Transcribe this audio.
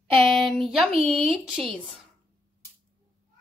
And yummy cheese.